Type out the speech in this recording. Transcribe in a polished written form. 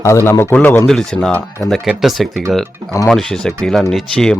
அது நமக்குள்ளே வந்துடுச்சுன்னா இந்த கெட்ட சக்திகள், அமானுஷ்ய சக்திகள்லாம் நிச்சயம்.